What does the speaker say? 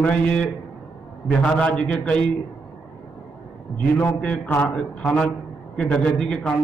ये बिहार राज्य के कई जिलों के थाना के डकैती के कांड।